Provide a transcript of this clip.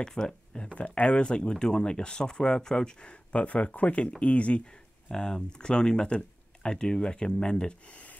For errors like you would do on like a software approach, but for a quick and easy cloning method, I do recommend it.